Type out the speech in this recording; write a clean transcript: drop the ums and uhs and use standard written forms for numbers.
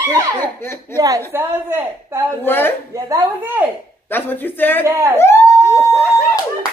Yes, that was it. That was What? it. Yeah, that was it. That's what you said? Yeah. Woo!